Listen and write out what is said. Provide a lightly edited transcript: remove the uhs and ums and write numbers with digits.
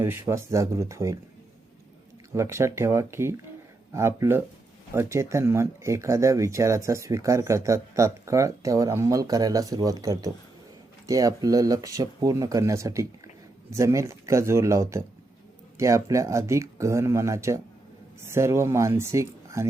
विश्वास जागृत होईल. लक्षात ठेवा की आपलं अचेतन मन एखाद्या विचाराचा स्वीकार करताच तात्काळ त्यावर अंमल करायला सुरुवात करतो. ते आपलं लक्ष्य पूर्ण करण्यासाठी जमेल तितका जोर लावतं. ते आपल्या अधिक गहन मनाच्या सर्व मानसिक आणि